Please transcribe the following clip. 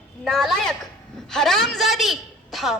नालायक, हरामजादी, थांब.